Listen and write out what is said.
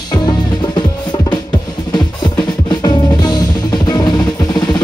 (no speech)